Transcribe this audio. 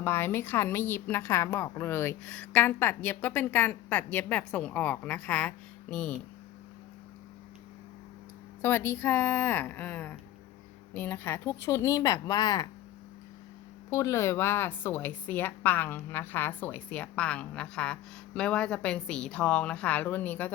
บายไม่คันไม่ยิบนะคะ บอกเลย การตัดเย็บก็เป็นการตัดเย็บแบบส่งออกนะคะ นี่ สวัสดีค่ะ นี่นะคะ ทุกชุดนี่แบบว่า พูดเลยว่าสวยเสียปังนะคะ สวยเสียปังนะคะ ไม่ว่าจะเป็นสีทองนะคะ รุ่นนี้ก็จะ